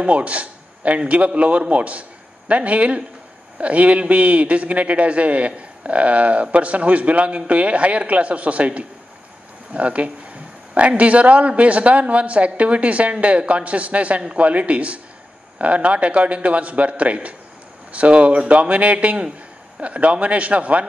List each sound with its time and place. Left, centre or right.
0.0 s a man's voice: right